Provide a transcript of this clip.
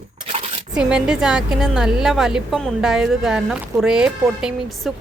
Cement ചാക്കിന് നല്ല വലിപ്പമുണ്ടായത് കാരണം കുറേ പൊട്ടി മിക്സ്.